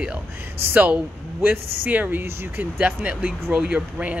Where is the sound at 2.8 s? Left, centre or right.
Right.